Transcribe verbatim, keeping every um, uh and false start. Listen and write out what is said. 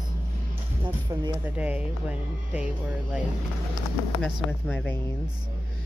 That's from the other day when they were like messing with my veins.